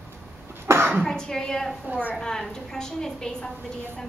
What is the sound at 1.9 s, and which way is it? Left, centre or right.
Speech, right.